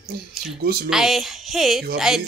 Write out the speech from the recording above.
You go slow. I hate You have I.